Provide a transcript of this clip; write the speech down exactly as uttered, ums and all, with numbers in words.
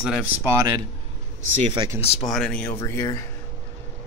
That I've spotted. See if I can spot any over here.